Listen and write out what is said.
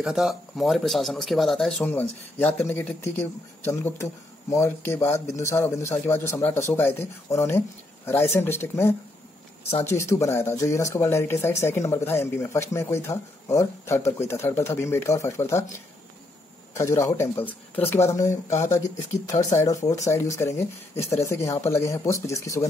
देखा था मौर्य प्रशासन, उसके बाद आता है शुंग वंश। याद करने की ट्रिक थी कि चंद्रगुप्त मौर्य के बाद बिंदुसार और बिंदुसार के बाद जो सम्राट अशोक आए थे उन्होंने रायसेन डिस्ट्रिक्ट में सांची स्तूप बनाया था, जो UNESCO world heritage site second number पर था एमपी में। फर्स्ट में कोई था और थर्ड पर कोई था। थर्ड पर था भीमबेटका और फर्स्ट पर था खजुराहो टेम्पल्स। फिर उसके बाद हमने कहा था कि इसकी थर्ड साइड और fourth side use करेंगे इस तरह से कि यहाँ पर लगे हैं पुष्प जिसकी सुगंध।